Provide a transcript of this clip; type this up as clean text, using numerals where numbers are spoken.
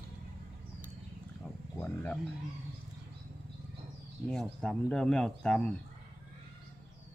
เอากวนแล้ว แมวตำเด้อ แมวตำ